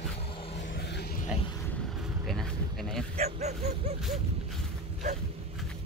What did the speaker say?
Ay, okay na yun.